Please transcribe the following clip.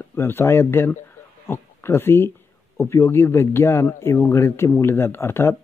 व्यवसाय अध्ययन और कृषि उपयोगी विज्ञान एवं गणित के मूल अर्थात।